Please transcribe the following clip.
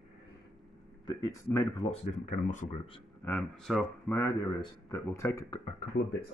It's made up of lots of different kind of muscle groups. So my idea is that we'll take a couple of bits.